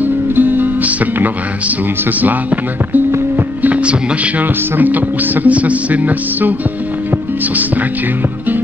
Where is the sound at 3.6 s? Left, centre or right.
Right.